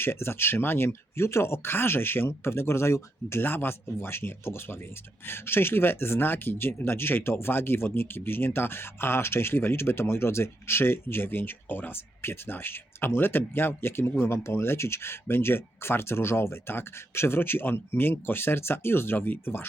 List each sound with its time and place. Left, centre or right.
0.0 s speech: left